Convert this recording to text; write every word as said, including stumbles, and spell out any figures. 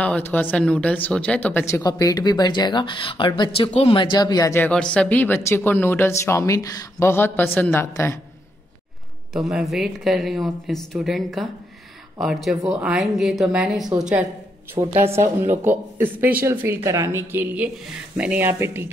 और थोड़ा सा नूडल्स हो जाए तो बच्चे का पेट भी भर जाएगा और बच्चे को मज़ा भी आ जाएगा। और सभी बच्चे को नूडल्स चाउमीन बहुत पसंद आता है। तो मैं वेट कर रही हूँ अपने स्टूडेंट का, और जब वो आएंगे तो मैंने सोचा छोटा सा उन लोग को स्पेशल फील कराने के लिए मैंने यहाँ पे टिक्की।